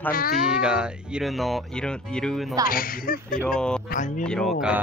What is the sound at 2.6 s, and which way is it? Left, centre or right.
Speech, left.